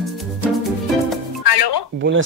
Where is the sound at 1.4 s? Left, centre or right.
Left.